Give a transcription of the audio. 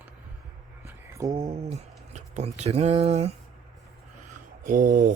그리고 첫 번째는, 오,